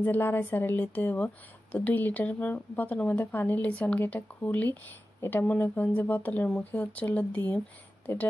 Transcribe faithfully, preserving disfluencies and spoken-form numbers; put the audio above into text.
যে লড়াই সারাই লইতে হইব। তো দুই লিটার বোতলের মধ্যে পানি লইছি, অনকে এটা খুলি, এটা মনে করেন যে বোতলের মুখে হচ্ছে হলো ডিম। তো এটা।